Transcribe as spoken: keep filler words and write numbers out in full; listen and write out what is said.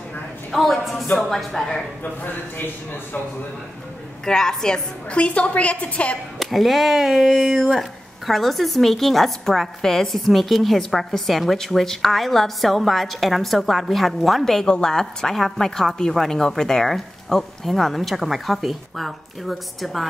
Oh, it tastes so much better. The presentation is so good. Gracias. Please don't forget to tip. Hello. Carlos is making us breakfast. He's making his breakfast sandwich, which I love so much, and I'm so glad we had one bagel left. I have my coffee running over there. Oh, hang on, let me check on my coffee. Wow, it looks divine.